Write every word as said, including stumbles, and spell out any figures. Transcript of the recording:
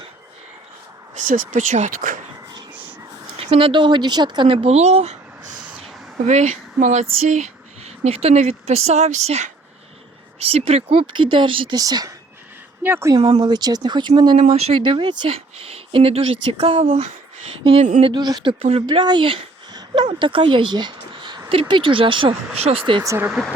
Все спочатку. Мене довго, дівчатка, не було. Ви молодці, ніхто не відписався. Всі при купці держитеся. Дякую вам величезне, хоч в мене нема що й дивитися, і не дуже цікаво, і не, не дуже хто полюбляє. Ну, така я є. Терпіть уже, а що, що стається робити?